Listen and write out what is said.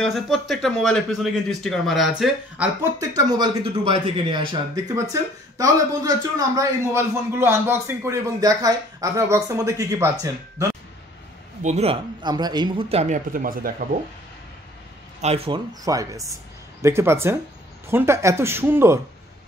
পাচ্ছেন প্রত্যেকটা মোবাইলের পেছনে কিন্তু স্টিকার মারা আছে, আর প্রত্যেকটা মোবাইল কিন্তু দুবাই থেকে নিয়ে আসা, দেখতে পাচ্ছেন। তাহলে বন্ধুরা চলুন আমরা এই মোবাইল ফোনগুলো আনবক্সিং করি এবং দেখাই আপনারা বক্সের মধ্যে কি কি পাচ্ছেন। বন্ধুরা আমরা এই মুহূর্তে আমি আপনাদের মাঝে দেখাবো iPhone 5s। দেখতে পাচ্ছেন ফোনটা এত সুন্দর।